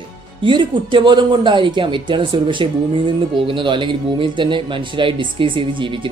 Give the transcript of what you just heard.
ഈ ഒരു കുറ്റബോധം കൊണ്ടായിരിക്കാം എറ്റേണൽസ് ഒരുപക്ഷെ ഭൂമിയിൽ നിന്ന് പോകുന്നതോ അല്ലെങ്കിൽ ഭൂമിയിൽ തന്നെ മനുഷ്യരായി ഡിസ്കസ് ചെയ്ത് ജീവിക്കുന്നത്.